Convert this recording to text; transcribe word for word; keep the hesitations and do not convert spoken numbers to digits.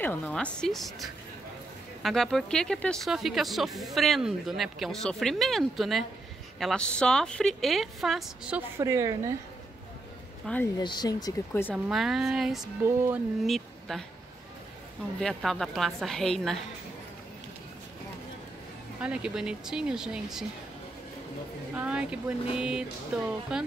Eu não assisto. Agora, por que que a pessoa fica sofrendo, né? Porque é um sofrimento, né? Ela sofre e faz sofrer, né? Olha, gente, que coisa mais bonita. Vamos ver a tal da Praça Reina. Olha que bonitinho, gente. Ai, que bonito.